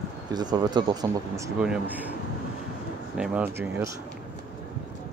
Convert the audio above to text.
Gizli forvete 99'muş gibi oynuyormuş. Neymar Junior.